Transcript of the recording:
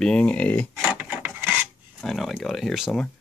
Being a, I know I got it here somewhere.